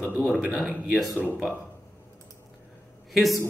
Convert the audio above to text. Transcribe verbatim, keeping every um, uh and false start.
ವರ್ಬಿನ S ರೂಪ. His.